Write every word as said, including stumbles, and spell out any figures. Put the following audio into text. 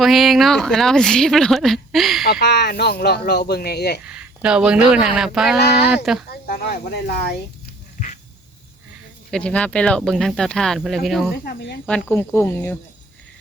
บ่แห้งเนาะเราสิบรถ พอพาน้องเลาะเลาะเบิ่งในเอื้อย เราเบิ่งดูทางหน้าป้าตัว ตาน้อยบ่ได้ลาย เพิ่นสิพาไปเลาะเบิ่งทางเตาถ่านพุ่นเลยพี่น้องวันกุ้มๆอยู่